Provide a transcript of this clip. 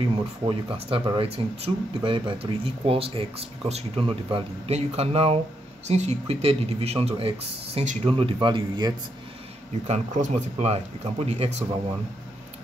Mod 4, you can start by writing 2 divided by 3 equals x because you don't know the value. Then you can now, since you equated the division to x, since you don't know the value yet, you can cross multiply. You can put the x over 1.